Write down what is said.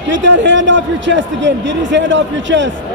Get that hand off your chest again. Get his hand off your chest.